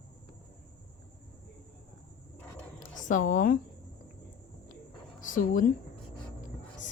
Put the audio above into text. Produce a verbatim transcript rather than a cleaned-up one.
สอง ศูนย์